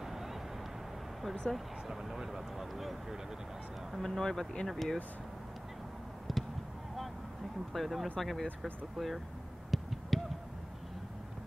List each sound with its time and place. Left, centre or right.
0.0 s vehicle: centre
1.5 s speech: left
1.9 s speech: centre
4.0 s speech: centre
6.3 s a sound: centre
7.7 s speech: centre
9.7 s a sound: centre